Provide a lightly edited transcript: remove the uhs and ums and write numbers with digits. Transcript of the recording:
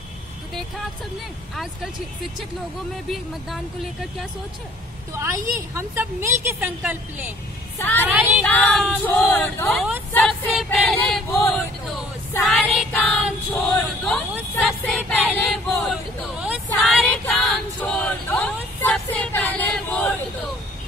तो देखा आप सबने, आजकल शिक्षित लोगों में भी मतदान को लेकर क्या सोच है। तो आइए हम सब मिल के संकल्प लें। सारे काम छोड़ दो, सबसे पहले वोट दो। सारे काम छोड़ दो, सबसे पहले वोट दो। सारे काम छोड़ दो, सबसे पहले वोट दो।